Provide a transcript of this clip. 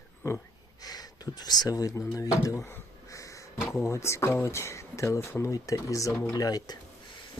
Ну, тут все видно на відео. Кого цікавить, телефонуйте і замовляйте.